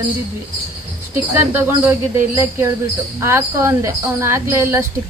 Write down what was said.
ಬಂದಿದ್ವಿ. ಸ್ಟಿಕ್ಕರ್ ತಗೊಂಡು ಹೋಗಿದ್ದೆ ಇಲ್ಲೇ ಕೇಳ್ಬಿಟ್ಟು ಹಾಕೋ ಅಂದೆ, ಅವ್ನು ಹಾಕ್ಲೇ ಇಲ್ಲ.